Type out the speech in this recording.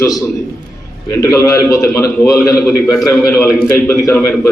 వస్తుంది. వెంట్రుకలు రాలిపోతే మనకు మొబైల్ కన్నా కొద్దిగా బెటర్ ఏమో కానీ వాళ్ళకి ఇంకా ఇబ్బందికరమైన.